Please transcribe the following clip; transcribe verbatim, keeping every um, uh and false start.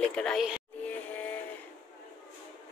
लेकर आए हैं। ये है।